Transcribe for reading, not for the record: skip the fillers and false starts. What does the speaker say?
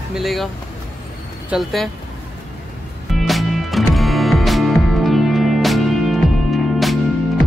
मिलेगा। चलते हैं।